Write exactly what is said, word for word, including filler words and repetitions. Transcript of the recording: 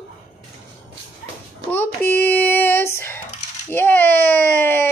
Puppies! Yay!